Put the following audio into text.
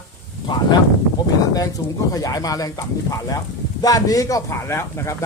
ผ่านแล้วผมเห็นแรงสูงก็ขยายมาแรงต่ำนี่ผ่านแล้ว ด้านนี้ก็ผ่านแล้วนะครับ